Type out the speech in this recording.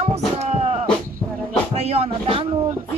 За района, да, но.